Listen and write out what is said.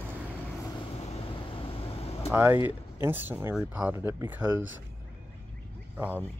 I instantly repotted it because